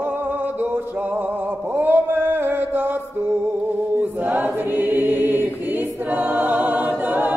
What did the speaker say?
Душа по митарству за гріх і страдання.